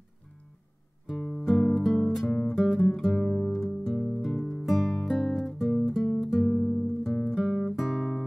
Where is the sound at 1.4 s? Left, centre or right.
Centre.